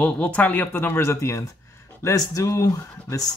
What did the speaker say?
We'll tally up the numbers at the end. Let's